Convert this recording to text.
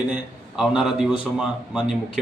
આવનારા દિવસોમાં માનનીય મુખ્ય